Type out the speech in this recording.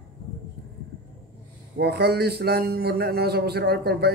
Wa khallis lan murnekno sapa sira al-qalba.